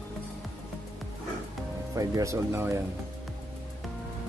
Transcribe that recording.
5 years old na yan.